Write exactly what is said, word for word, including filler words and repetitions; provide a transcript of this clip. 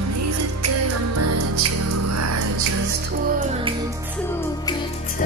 The day I met you, I just wanted to pretend.